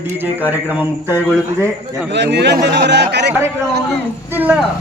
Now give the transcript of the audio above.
DJ ಕಾರ್ಯಕ್ರಮ ಮುಕ್ತಾಯಗೊಳ್ಳುತ್ತಿದೆ. ಯಾಕಂದ್ರೆ ಊಟ ಕಾರ್ಯಕ್ರಮವನ್ನು ಮುಕ್ತಿಲ್ಲ.